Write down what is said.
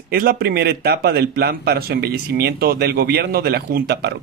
Es la primera etapa del plan para su embellecimiento del gobierno de la Junta Parroquial.